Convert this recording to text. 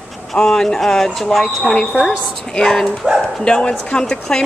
On July 21st, and no one's come to claim.